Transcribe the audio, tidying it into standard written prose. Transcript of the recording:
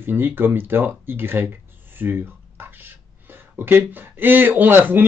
Défini comme étant Y sur H. Ok? Et on a fourni